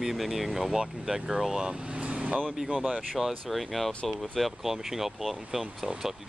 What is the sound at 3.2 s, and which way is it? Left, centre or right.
Speech, centre.